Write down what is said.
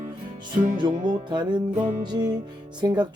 순종 못하는 건지 생각.